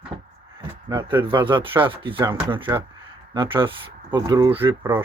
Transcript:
Na te dwa zatrzaski zamknąć, a na czas podróży proszę.